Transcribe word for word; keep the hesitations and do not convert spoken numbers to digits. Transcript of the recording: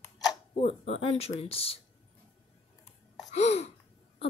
Oh, uh, entrance. A